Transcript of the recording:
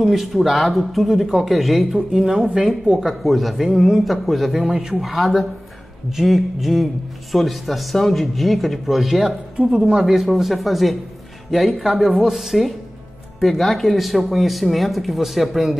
Misturado, tudo de qualquer jeito, e não vem pouca coisa, vem muita coisa, vem uma enxurrada de solicitação, de dica, de projeto, tudo de uma vez para você fazer. E aí cabe a você pegar aquele seu conhecimento que você aprendeu.